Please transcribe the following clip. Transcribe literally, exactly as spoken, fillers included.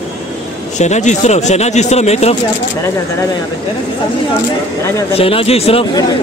शहनाज जी इस तरफ, शहनाज जी इस तरफ, मेरी तरफ, शहनाज जी इस तरफ।